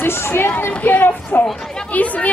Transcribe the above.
Świetnym kierowcą i z